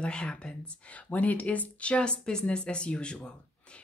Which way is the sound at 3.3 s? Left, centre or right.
Left.